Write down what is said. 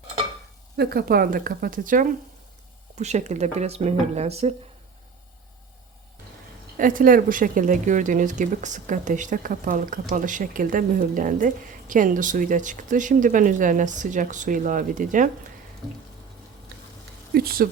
Ve kapağını da kapatacağım. Bu şekilde biraz mühürlensin. Etler bu şekilde gördüğünüz gibi kısık ateşte kapalı kapalı şekilde mühürlendi. Kendi suyu da çıktı. Şimdi ben üzerine sıcak su ilave edeceğim. 3 su.